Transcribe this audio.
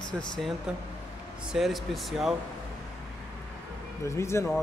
60, série especial 2019.